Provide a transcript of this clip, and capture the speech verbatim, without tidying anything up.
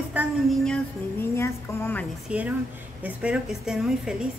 Están mis niños, mis niñas? ¿Cómo amanecieron? Espero que estén muy felices.